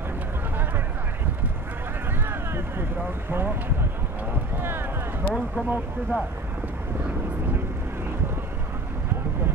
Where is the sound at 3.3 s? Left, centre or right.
Right.